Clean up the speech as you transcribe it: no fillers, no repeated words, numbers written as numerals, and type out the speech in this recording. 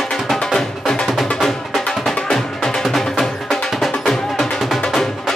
(no speech)